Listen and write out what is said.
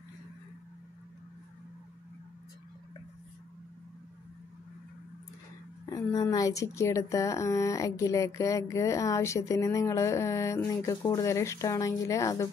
നന്നായി ചിക്കിയെടുത്ത എഗ്ഗിലേക്ക് എഗ്ഗ് ആവശ്യത്തിന് നിങ്ങൾക്ക് കൂടുതൽ ഇഷ്ടമാണെങ്കിൽ അത്.